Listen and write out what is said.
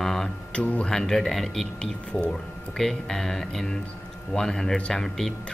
284, okay, and in 173.